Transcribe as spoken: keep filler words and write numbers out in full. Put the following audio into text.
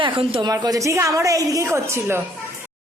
এখন তোমার করছে, ঠিক আমারও এইদিকেই করছিল।